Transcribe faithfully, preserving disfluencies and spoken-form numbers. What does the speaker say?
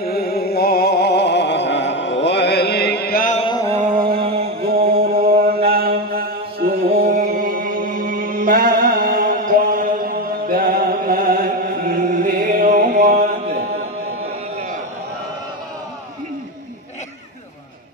الله ولتنظر نفس ما قدمت لغد.